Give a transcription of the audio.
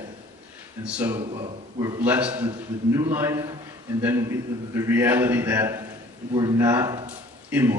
And so we're blessed with new life, and then the reality that we're not immortal.